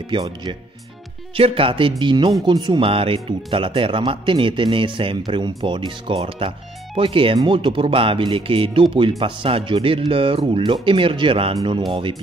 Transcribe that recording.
Piogge. Cercate di non consumare tutta la terra, ma tenetene sempre un po' di scorta, poiché è molto probabile che dopo il passaggio del rullo emergeranno nuove.